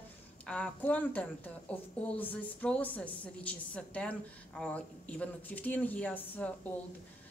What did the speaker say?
content of all this process, which is 10 or even 15 years old.